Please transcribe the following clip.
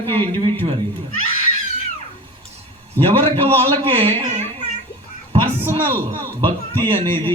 Individual, ఎవరికి వాళ్ళకే personal భక్తి అనేది.